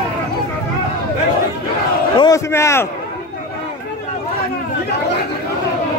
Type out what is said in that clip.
होश में आओ।